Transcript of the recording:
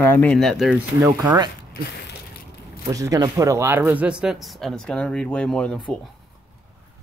I mean that there's no current, which is going to put a lot of resistance, and it's going to read way more than full.